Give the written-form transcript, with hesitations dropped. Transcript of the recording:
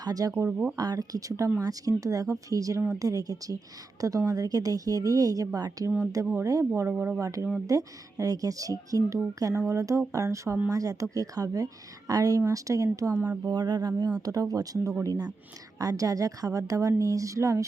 ভাজা করব। আর কিছুটা মাছ কিন্তু দেখো ফ্রিজের মধ্যে রেখেছি, তো তোমাদেরকে দেখিয়ে দিই। এই যে বাটির মধ্যে ভরে বড় বড় বাটির মধ্যে রেখেছি, কিন্তু কেন বলো তো, কারণ সব মাছ এত কে খাবে। আর এই মাছটা কিন্তু আমার বর আর আমি অতটাও পছন্দ করি না। আর যা যা খাবার দাবার নিয়ে এসেছিলো আমি।